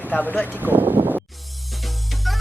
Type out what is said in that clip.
ติดตามไปด้วยที่โก